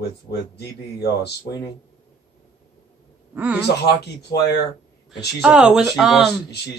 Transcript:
With DB Sweeney. He's a hockey player, and she's